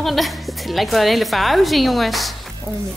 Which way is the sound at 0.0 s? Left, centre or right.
Centre.